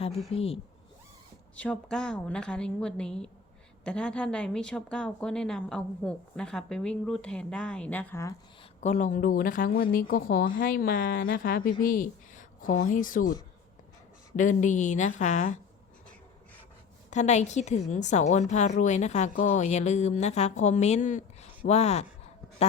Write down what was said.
พี่ๆชอบ 9 นะคะในงวดนี้ แต่ถ้าท่านใดไม่ชอบ 9 ก็แนะนำเอา 6 นะคะ ไปวิ่งรูดแทนได้นะคะ ก็ลองดูนะคะ งวดนี้ก็ขอให้มานะคะพี่ๆขอให้สูตรเดินดีนะคะ ท่านใดคิดถึงเสาออนพารวยนะคะ ก็อย่าลืมนะคะ คอมเมนต์ว่า